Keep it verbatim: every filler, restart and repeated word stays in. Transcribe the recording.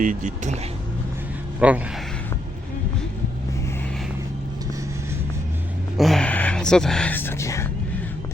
Йдіть до неї. Правильно? Ох, це такі.